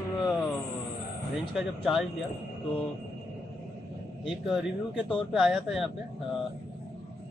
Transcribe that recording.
Range का जब charge लिया तो एक रिव्यू के तौर पे आया था यहाँ पे।